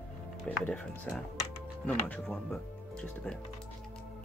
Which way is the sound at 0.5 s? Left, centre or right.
Centre.